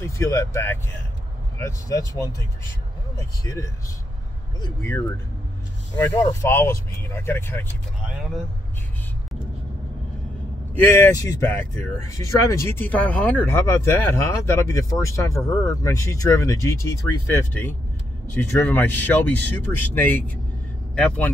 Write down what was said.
Feel that back end. That's one thing for sure. I wonder where my kid is. Really weird. When my daughter follows me, you know, I gotta kind of keep an eye on her. Jeez. Yeah, she's back there. She's driving GT500. How about that, huh? That'll be the first time for her. I mean, she's driven the GT350. She's driven my Shelby Super Snake F1.